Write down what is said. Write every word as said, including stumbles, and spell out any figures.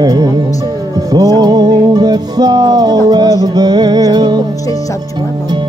Oh, that's forever been.